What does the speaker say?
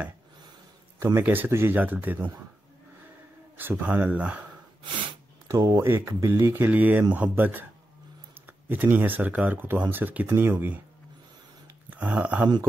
तो मैं कैसे तुझे इजाज़त दे दूँ? सुबहान अल्लाह। तो एक बिल्ली के लिए मोहब्बत इतनी है सरकार को, तो हमसे कितनी होगी। हमको।